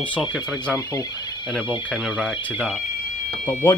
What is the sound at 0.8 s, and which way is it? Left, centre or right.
Speech, centre.